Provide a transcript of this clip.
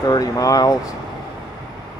30 miles.